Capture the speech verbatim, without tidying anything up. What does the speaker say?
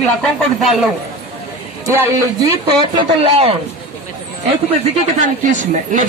Φυλακών Κορυδαλλού. Η αλληλεγγύη το όπλο των λαών. Έχουμε δίκιο και θα νικήσουμε.